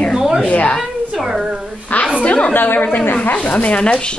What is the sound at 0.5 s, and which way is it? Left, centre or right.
Speech, left.